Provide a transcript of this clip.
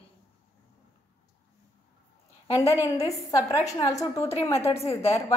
And then in this subtraction also 2-3 methods is there.